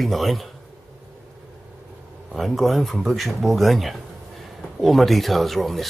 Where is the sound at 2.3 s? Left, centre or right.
Centre.